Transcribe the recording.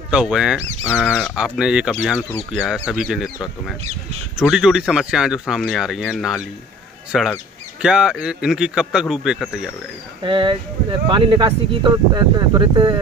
हुए हैं, आपने एक अभियान शुरू किया है सभी के नेतृत्व में। छोटी छोटी समस्याएं जो सामने आ रही हैं, नाली, सड़क, क्या इनकी कब तक रूपरेखा तैयार हो जाएगी? पानी निकासी की तो त्वरित।